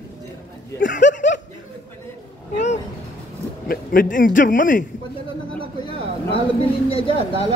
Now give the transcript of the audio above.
Made in Germany. Padala ng anak ko yan. Mahal bilhin niya dyan. Dala.